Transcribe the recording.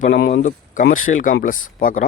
இப்போ நம்ம வந்து கமர்ஷியல் காம்ப்ளெக்ஸ் பார்க்குறோம்.